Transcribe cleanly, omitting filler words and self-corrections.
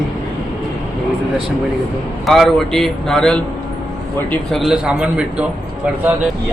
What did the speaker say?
देवीचं दर्शन पहिले घेतो. हार, वटी, नारळ, वटी, सगळं सामान भेटतो, प्रसाद आहे.